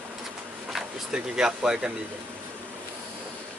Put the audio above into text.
इस तरीके के आपको आइटम मिल जाएंगे।